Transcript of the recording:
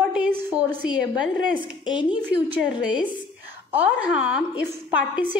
What is foreseeable risk? Any future risk or harm if participant.